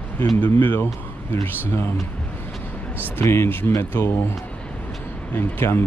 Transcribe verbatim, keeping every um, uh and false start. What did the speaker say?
In the middle there's um, strange metal and canvas.